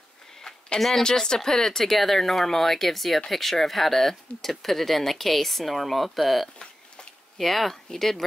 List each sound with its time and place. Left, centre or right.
0.7 s speech: centre
1.0 s speech: centre